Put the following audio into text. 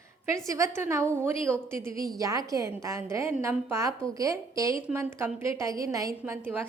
Friends, ಇವತ್ತು ನಾವು ಊರಿಗೆ ಹೋಗ್ತಿದ್ದೀವಿ. ಯಾಕೆ ಅಂತ ಅಂದರೆ ನಮ್ಮ ಪಾಪುಗೆ 8th month complete ಆಗಿ 9th month ಇವಾಗ.